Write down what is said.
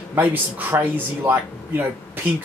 Maybe some crazy, like, you know, pink